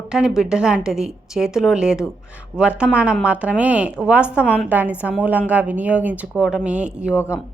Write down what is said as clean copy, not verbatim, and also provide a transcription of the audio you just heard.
పుట్టని బిడ్డలాంటిది, చేతిలో లేదు. వర్తమానం మాత్రమే వాస్తవం. దాన్ని సమూలంగా వినియోగించుకోవడమే యోగం.